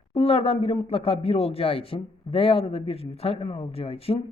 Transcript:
Bunlardan biri mutlaka 1 olacağı için veya da bir yutan eleman olacağı için.